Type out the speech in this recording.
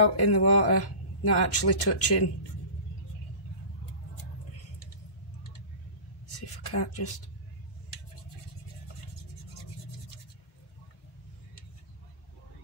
Out in the water, not actually touching. See if I can't just.